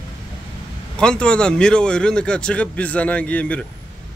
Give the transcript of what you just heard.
Кантип анан мировой рынокко чыгып, биз анан кийин бир.